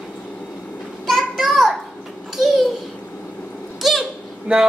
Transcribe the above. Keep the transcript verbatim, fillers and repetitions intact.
Tato. Ki. Ki. No.